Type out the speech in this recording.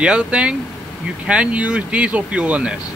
The other thing, you can use diesel fuel in this.